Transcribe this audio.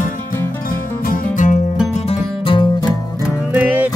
De